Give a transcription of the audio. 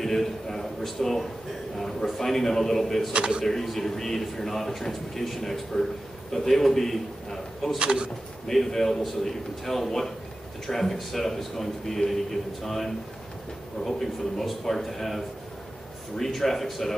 We're still refining them a little bit so that they're easy to read if you're not a transportation expert, but they will be posted, made available so that you can tell what the traffic setup is going to be at any given time. We're hoping for the most part to have 3 traffic setups.